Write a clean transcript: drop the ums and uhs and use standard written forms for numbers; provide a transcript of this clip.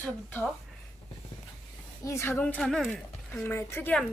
차부터 이 자동차는 정말 특이합니다.